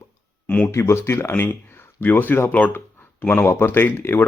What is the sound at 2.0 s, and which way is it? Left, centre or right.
Speech, left.